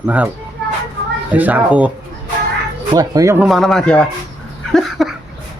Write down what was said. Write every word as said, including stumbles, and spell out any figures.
นะครับ ไอ้สามคู่ เว้ยผมยังเพิ่งมาน้ำมาเที่ยวอะ